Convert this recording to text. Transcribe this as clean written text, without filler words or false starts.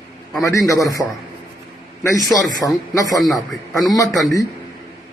Mamadi nga bara faxa. Na histoire fan, na fan na be. A nu matandi.